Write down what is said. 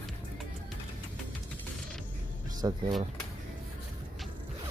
60 евро.